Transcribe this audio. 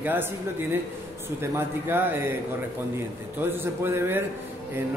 Cada ciclo tiene su temática correspondiente. Todo eso se puede ver en